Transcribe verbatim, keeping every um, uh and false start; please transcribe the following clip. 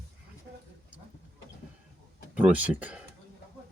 Тросик.